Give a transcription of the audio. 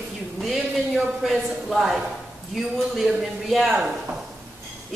If you live in your present life, you will live in reality.